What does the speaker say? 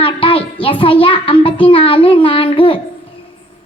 மாட்டாய். ஏசாயா 54:4.